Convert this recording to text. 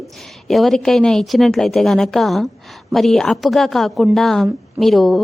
ఎవరికైనా ఇచ్చినట్లయితే గనక మరి అప్పుగా కాకుండా మీరు.